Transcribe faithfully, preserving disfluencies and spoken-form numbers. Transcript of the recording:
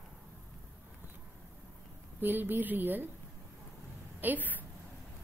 will be real if.